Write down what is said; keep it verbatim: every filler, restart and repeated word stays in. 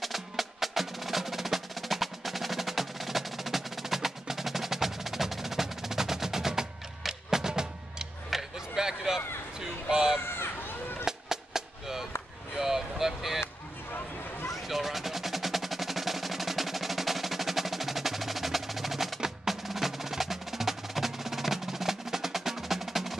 Okay, let's back it up to um, the, the, uh, the left hand accelerando.